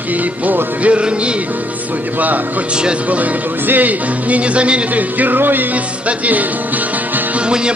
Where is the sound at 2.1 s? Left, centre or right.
Right.